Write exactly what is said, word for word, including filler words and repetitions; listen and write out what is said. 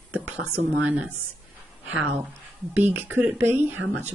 The plus or minus. How big could it be? How much